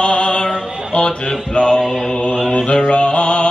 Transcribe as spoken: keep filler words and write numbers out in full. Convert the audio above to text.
Oh, to plough the.